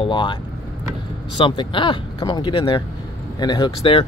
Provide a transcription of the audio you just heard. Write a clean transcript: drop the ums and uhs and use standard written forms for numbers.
A lot. Something, come on, get in there. And it hooks there.